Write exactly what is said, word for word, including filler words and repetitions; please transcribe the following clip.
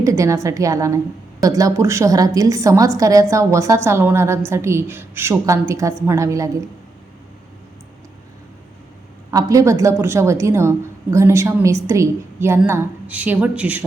देण्यासाठी आला नाही. बदलापूर शहरातील समाजकार्याचा वसा चालवणाऱ्यांसाठी शोकांतिकाच म्हणावी लागेल. आपले बदलापूरच्या वतीनं घनश्याम मेस्त्री यांना शेवटची श्रद्धांजली.